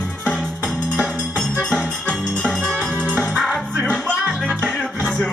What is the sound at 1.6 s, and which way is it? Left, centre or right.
Music, centre.